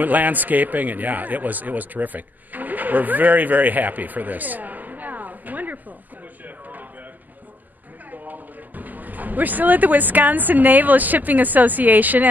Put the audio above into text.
Landscaping, and yeah, it was terrific. We're very, very happy for this. Yeah, wow, wonderful. We're still at the Wisconsin Naval Shipping Association.